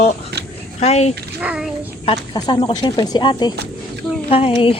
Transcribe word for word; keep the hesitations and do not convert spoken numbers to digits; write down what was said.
Hi! Hi. At kasama ko syempre si ate. Hi!